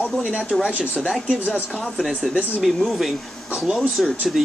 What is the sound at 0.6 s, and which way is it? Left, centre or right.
Speech, right.